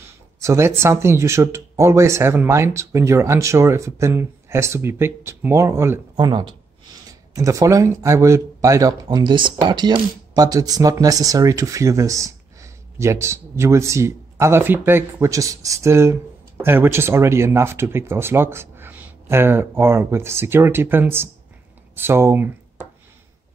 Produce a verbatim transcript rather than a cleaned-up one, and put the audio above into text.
So that's something you should always have in mind when you're unsure if a pin has to be picked more or, or not. In the following, I will build up on this part here, but it's not necessary to feel this yet. You will see other feedback which is still, uh, which is already enough to pick those locks, uh, or with security pins. So.